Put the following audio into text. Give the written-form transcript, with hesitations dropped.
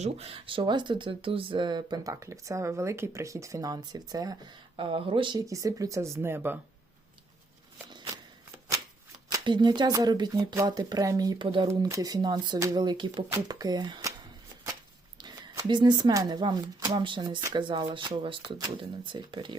Що у вас тут туз пентаклів. Це великий прихід фінансів, це гроші, які сиплються з неба. Підняття заробітної плати, премії, подарунки, фінансові великі покупки. Бізнесмени, вам ще не сказала, що у вас тут буде на цей період.